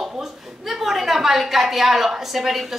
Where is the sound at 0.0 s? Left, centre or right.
Centre.